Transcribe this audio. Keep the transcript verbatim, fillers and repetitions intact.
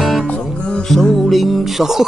Con số linh số.